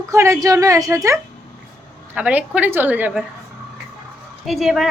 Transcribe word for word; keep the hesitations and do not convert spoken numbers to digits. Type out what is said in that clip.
ক্ষণের জন্য এসেছে, আবার এক্ষুনি চলে যাবে। এই যে এবার।